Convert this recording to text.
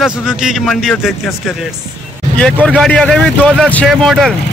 Suzuki की मंडी और देखते हैं उसके रेट्स। ये एक और गाड़ी आ गई हुई 2006 मॉडल।